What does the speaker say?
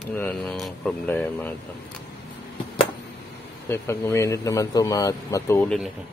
Wala nang problema ito. Kasi pag uminit naman to, matulin eh.